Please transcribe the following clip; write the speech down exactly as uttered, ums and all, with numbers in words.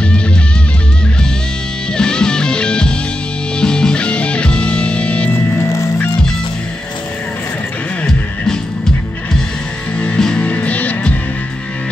(no speech)